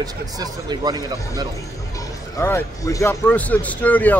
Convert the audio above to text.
Consistently running it up the middle. All right, we've got Bruce in studio.